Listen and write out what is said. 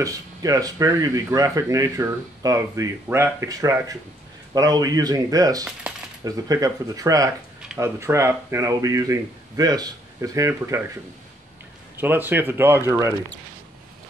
To spare you the graphic nature of the rat extraction, but I will be using this as the pickup for the trap, and I will be using this as hand protection. So let's see if the dogs are ready.